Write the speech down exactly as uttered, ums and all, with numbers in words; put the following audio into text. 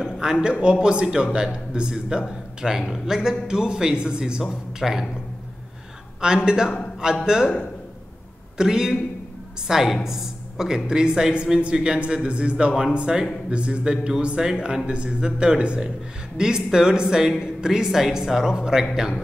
And the opposite of that, this is the triangle. Like the two faces is of triangle. And the other three sides, okay, three sides means you can say this is the one side, this is the two side, and this is the third side. These third side, three sides are of rectangle.